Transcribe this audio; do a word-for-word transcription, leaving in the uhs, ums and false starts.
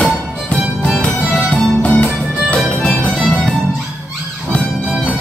(no speech)